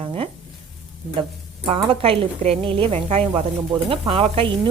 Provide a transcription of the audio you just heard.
இந்த பாவக்காயில் இருக்கிற எண்ணெயிலேயே வெங்காயம் வதங்கும் போதுங்க பாவக்காய் இன்னும்.